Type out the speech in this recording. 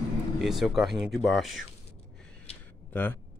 Esse é o carrinho de baixo, tá?